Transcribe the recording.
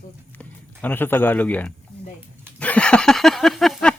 Ano sa Tagalog yan? Hindi.